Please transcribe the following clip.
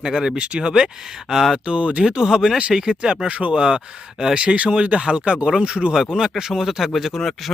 নাগাড়ে বৃষ্টি হবে। তো যেহেতু হবে না, সেই ক্ষেত্রে আপনার সেই সময় যদি হালকা গরম শুরু হয়, কোনো একটা সময় তো থাকবে যে কোনো একটা সময়।